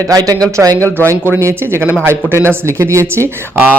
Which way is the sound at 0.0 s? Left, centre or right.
Right.